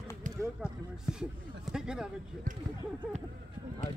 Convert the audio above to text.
그럴 것 같으면 세 개나 이렇게.